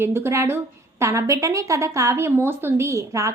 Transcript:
ఎందుకు రాడు? తన బిడ్డనే కదా కావ్య మోస్తుంది.